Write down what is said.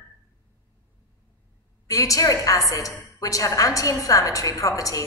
Butyric acid, which have anti-inflammatory properties.